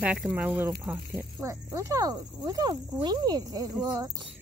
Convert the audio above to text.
Back in my little pocket. Look how green it looks.